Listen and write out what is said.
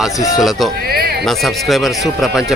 ఆశీస్సులతో నా సబ్స్క్రైబర్స్ ప్రపంచ.